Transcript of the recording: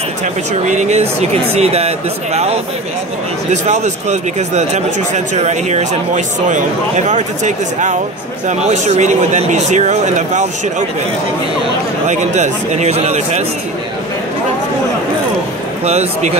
The temperature reading is, you can see that this valve is closed because the temperature sensor right here is in moist soil. If I were to take this out, the moisture reading would then be 0 and the valve should open, like it does. And here's another test. Closed because